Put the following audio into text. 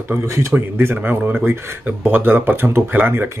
सकता हूँ, क्योंकि जो हिंदी सिनेमा है उन्होंने कोई बहुत ज़्यादा परचम तो फैला नहीं रखे।